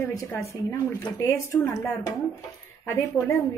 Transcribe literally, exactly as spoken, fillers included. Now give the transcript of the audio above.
வச்சு காய்ச்சினிங்கன்னா உங்களுக்கு டேஸ்ட்டும் நல்லாயிருக்கும். அதே போல் உங்களுக்கு.